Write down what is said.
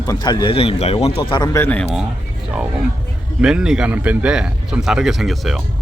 번 탈 예정입니다. 요건 또 다른 배네요. 조금 맨리 가는 배인데 좀 다르게 생겼어요.